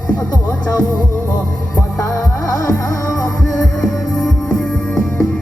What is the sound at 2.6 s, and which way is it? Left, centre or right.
Music, left.